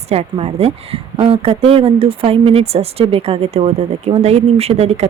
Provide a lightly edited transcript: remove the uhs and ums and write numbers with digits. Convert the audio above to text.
Start ಮಾಡಿದೆ. ಕತೆ ಒಂದು 5 ಮಿನಿಟ್ಸ್ ಅಷ್ಟೇ ಬೇಕಾಗುತ್ತೆ ಓದೋದಕ್ಕೆ. ಒಂದು 5 ನಿಮಿಷದಲ್ಲಿ ಕತೆ.